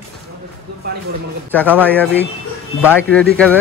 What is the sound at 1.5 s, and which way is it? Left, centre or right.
Speech, centre.